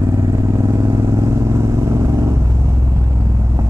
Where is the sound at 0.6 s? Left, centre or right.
Right.